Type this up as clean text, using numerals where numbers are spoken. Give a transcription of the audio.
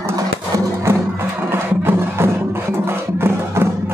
(no speech)